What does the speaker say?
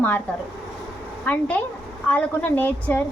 మారుతారు. అంటే వాళ్ళకున్న నేచర్.